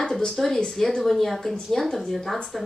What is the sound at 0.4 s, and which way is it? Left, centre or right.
A woman's voice, centre.